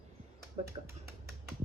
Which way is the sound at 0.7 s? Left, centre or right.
Centre.